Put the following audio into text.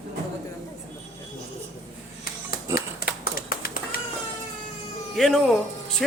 ತಗೋತೀವಿ ಅಂತ ಈ ಸಂದರ್ಭ. ಏನು.